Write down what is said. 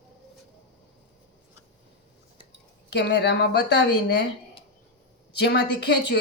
કેમેરામાં બતાવીને જેમાંથી ખેંચ્યું.